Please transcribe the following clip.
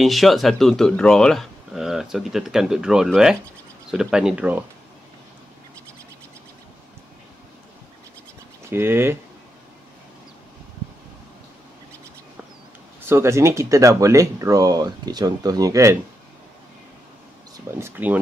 Screenshot, satu untuk draw lah. So kita tekan untuk draw dulu eh. So depan ni draw. Okay. So kat sini kita dah boleh draw. Okay, contohnya kan. Sebab ni screen.